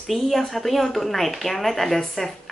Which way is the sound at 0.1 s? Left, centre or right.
Centre.